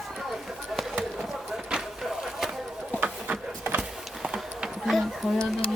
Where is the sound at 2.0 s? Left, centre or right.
Centre.